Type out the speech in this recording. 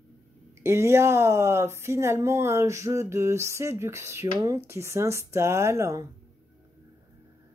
Il y a finalement un jeu de séduction qui s'installe.